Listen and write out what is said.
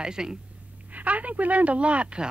I think we learned a lot, though.